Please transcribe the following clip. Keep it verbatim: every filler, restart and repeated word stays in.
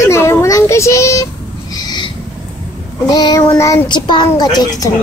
네모난 교실. 네모난 지팡이가.